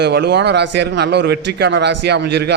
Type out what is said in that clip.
வலுவான ராசியாக இருக்குது. நல்ல ஒரு வெற்றிக்கான ராசியாக அமைஞ்சிருக்கு.